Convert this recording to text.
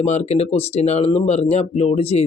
മാർക്കിന്റെ ക്വസ്റ്റ്യൻ ആണെന്നും പറഞ്ഞ് അപ്ലോഡ് ചെയ്തു.